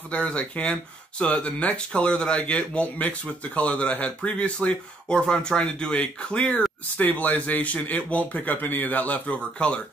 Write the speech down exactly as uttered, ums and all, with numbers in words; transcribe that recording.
There as I can so that the next color that I get won't mix with the color that I had previously, or if I'm trying to do a clear stabilization, it won't pick up any of that leftover color.